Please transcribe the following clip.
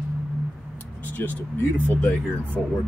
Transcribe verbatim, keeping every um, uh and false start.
It's just a beautiful day here in Fort Worth.